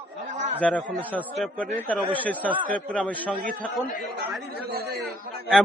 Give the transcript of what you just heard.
যারা এখনো সাবস্ক্রাইব করেনি তারা অবশ্যই সাবস্ক্রাইব করে আমার সঙ্গেই থাকুন।